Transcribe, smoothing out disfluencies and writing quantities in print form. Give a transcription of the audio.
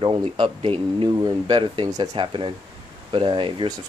Only updating newer and better things that's happening. But if you're